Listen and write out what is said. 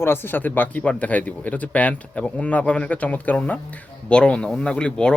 আছে, সাথে বাকি পার্ট দেখাই দিব। এটা হচ্ছে প্যান্ট এবং ওন্না পাবেন একটা চমৎকার ওন্না, বড় ওন্না, ওন্নাগুলি বড়।